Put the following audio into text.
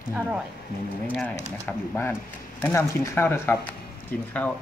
อร่อย เมนูง่ายๆนะครับ อยู่บ้านแนะนำกินข้าวเถอะครับ กินข้าว